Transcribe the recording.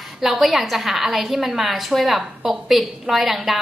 เราก็อยากจะหาอะไรที่มันมาช่วยแบบปกปิดรอยด่างดำ